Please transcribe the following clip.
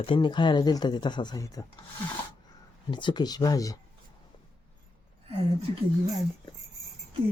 त्यांनी खायला दिलं ते तसाच आहे इथं. आणि चुकीची भाजी. अरे, चुकीची भाजी.